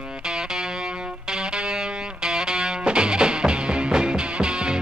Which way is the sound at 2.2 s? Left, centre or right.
Centre.